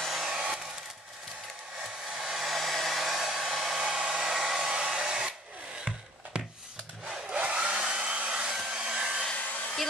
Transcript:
He